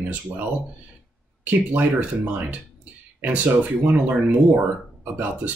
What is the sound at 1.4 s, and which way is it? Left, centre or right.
Speech, right.